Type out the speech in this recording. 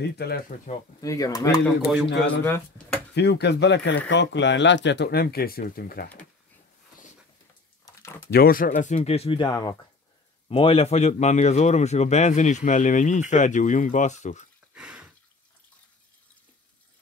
Hiteles, hogyha Igen, ha megtankoljuk közben. Fiúk, ezt bele kellett kalkulálni, látjátok, nem készültünk rá. Gyorsak leszünk és vidámak. Majd lefagyott már még az orrom is, a benzin is mellé megy, mi felgyújjunk, basszus.